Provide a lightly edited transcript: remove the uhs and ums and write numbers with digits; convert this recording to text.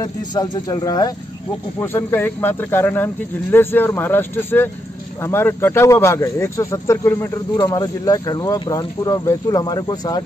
30 साल से चल रहा है, वो कुपोषण का एकमात्र कारण है कि जिले से और महाराष्ट्र से हमारा कटा हुआ भाग है। 170 किलोमीटर दूर हमारा जिला है। खंडवा, बुरहानपुर और बैतूल हमारे को 60